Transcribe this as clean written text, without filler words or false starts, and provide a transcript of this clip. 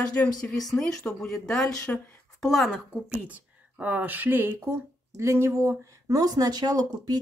Дождемся весны, что будет дальше. В планах купить шлейку для него, но сначала купить.